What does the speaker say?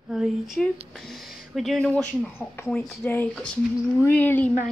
Hello YouTube. We're doing a washing the Hotpoint today. Got some really